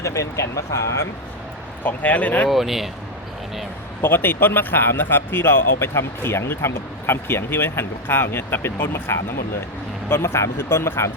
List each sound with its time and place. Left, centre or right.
0.0 s speech: left
1.8 s speech: left
2.5 s speech: centre
4.0 s speech: left